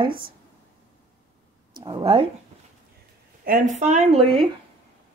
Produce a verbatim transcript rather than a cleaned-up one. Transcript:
All right. And finally,